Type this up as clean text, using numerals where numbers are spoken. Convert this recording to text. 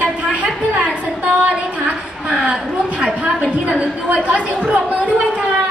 การค้าแฮปปี้แลนด์เซ็นเตอร์นะคะมาร่วมถ่ายภาพเป็นที่ระลึกด้วยขอเสียงปรบมือด้วยค่ะ